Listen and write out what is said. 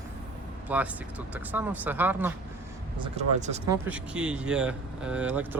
Пластик тут так само, все гарно. Закривається з кнопочки, є електро.